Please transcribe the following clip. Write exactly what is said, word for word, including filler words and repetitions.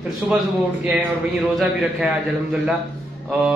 फिर सुबह सुबह उठ के आए और वहीं रोज़ा भी रखा है आज अल्हम्दुलिल्लाह। और।